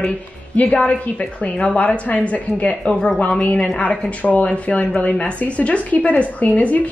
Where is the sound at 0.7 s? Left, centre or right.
Left.